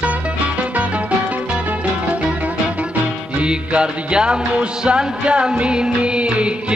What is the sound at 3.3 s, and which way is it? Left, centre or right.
Music, centre.